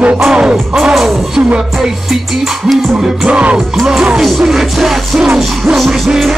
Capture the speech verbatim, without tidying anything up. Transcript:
O O two F A C E, we move the glow, glow. You can see the tattoos, where is it?